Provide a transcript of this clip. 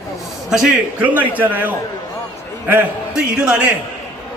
사실 그런 말 있잖아요. 예, 그 이름 안에.